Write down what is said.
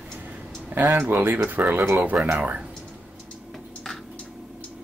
And we'll leave it for a little over an hour.